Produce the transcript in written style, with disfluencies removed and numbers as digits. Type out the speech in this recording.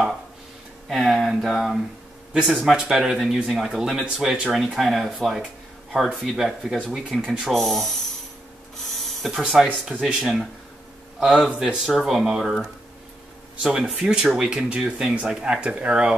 And this is much better than using like a limit switch or any kind of like hard feedback, because we can control the precise position of this servomotor. So in the future we can do things like active arrow.